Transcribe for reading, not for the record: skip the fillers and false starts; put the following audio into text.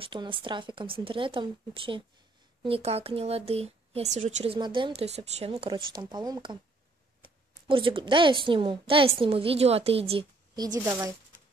Что у нас с трафиком, с интернетом вообще никак не лады. Я сижу через модем, то есть вообще, ну, короче, там поломка. Мурзик, дай я сниму видео, а ты иди. Иди давай.